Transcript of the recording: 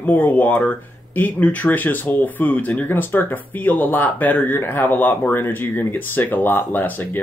More water, eat nutritious whole foods, and you're going to start to feel a lot better. You're going to have a lot more energy. You're going to get sick a lot less, I